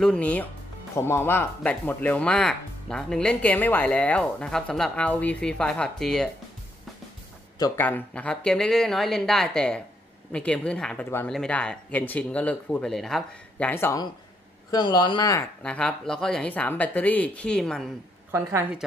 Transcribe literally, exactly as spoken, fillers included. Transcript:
รุ่นนี้ผมมองว่าแบตหมดเร็วมากนะหนึ่งเล่นเกมไม่ไหวแล้วนะครับสำหรับ อาร์ โอ วี Free Fire พับจี จบกันนะครับ เกมเล็กๆน้อยๆเล่นได้แต่ในเกมพื้นฐานปัจจุบันมันเล่นไม่ได้ Genshin ก็เลิกพูดไปเลยนะครับ อย่างที่สองเครื่องร้อนมากนะครับ แล้วก็อย่างที่สามแบตเตอรี่ที่มันค่อนข้างที่จะ